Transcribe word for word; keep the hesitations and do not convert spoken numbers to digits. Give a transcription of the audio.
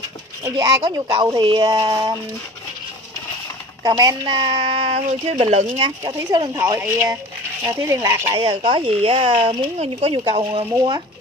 Coi như ai có nhu cầu thì comment chứ bình luận nha, cho Thúy số điện thoại, Thúy liên lạc lại rồi có gì muốn có nhu cầu mua.